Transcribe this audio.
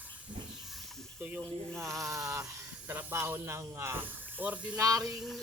Ito yung trabaho ng ordinaryong.